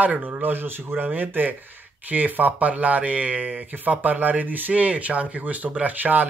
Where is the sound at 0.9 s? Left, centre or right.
Right.